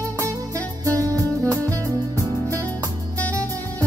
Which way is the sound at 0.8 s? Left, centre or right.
Right.